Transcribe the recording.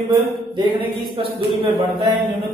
देखने की स्पष्ट दूरी पर बनता है।